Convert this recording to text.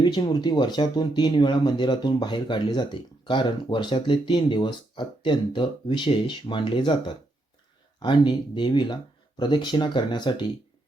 देवीची मूर्ती वर्षातून 3 वेळा मंदिरातून बाहेर काढली जाते, कारण वर्षातले 3 दिवस अत्यंत विशेष मानले जातात आणि देवीला प्रदक्षिणा करण्यासाठी.